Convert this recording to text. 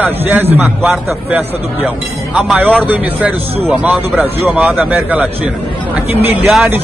44ª Festa do Peão, a maior do Hemisfério Sul, a maior do Brasil, a maior da América Latina. Aqui milhares